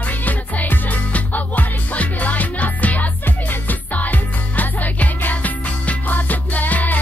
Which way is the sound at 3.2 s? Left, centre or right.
Left.